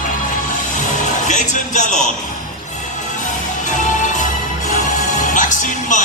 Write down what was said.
Gaëtan Dallon. Maxime.